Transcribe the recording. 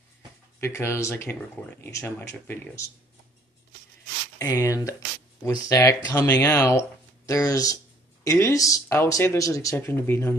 Because I can't record any semi-truck videos. And with that coming out, I would say there's an exception to be none.